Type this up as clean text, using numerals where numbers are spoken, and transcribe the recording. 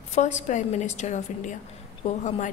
First prime minister of India, वो हमारे।